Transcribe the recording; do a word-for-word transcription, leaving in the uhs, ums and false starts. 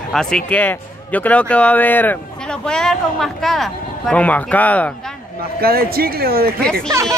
Así que yo creo que va a haber... Se lo voy a dar con mascada. Con mascada. ¿Mascada de chicle o de qué? Pues sí.